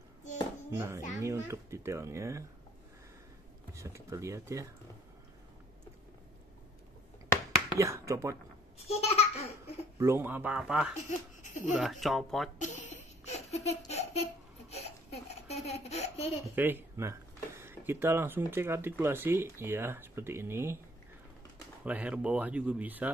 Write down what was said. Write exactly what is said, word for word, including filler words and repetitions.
Nah, ini untuk detailnya bisa kita lihat ya. Ya, copot. Belum apa-apa, udah copot. Oke, nah kita langsung cek artikulasi ya, seperti ini. Leher bawah juga bisa.